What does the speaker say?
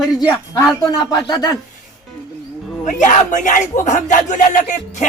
ફરી ગયા, હાલ તો ના પાડતા હતા ને. અલ્યા મનાળી કોક સમજાવજો લે કે.